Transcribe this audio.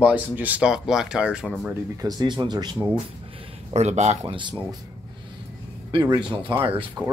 Buy some just stock black tires when I'm ready, because these ones are smooth, or the back one is smooth. The original tires, of course.